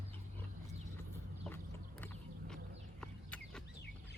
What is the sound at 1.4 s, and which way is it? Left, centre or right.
Horse, centre.